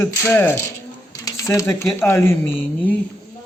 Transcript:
Це все-таки алюміній.